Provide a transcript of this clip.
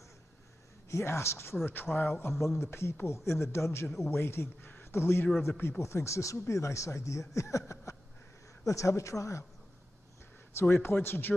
He asks for a trial among the people in the dungeon awaiting. The leader of the people thinks this would be a nice idea. Let's have a trial. So he appoints a jury.